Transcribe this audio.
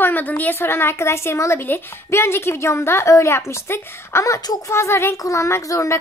Koymadın diye soran arkadaşlarım olabilir. Bir önceki videomda öyle yapmıştık. Ama çok fazla renk kullanmak zorunda.